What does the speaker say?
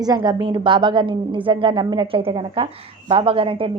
నిజంగా మీరు బాబాగారిని నిజంగా నమ్మినట్లయితే కనుక బాబాగారు అంటే.